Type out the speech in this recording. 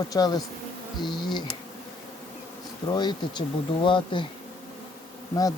Почали її строїти чи будувати.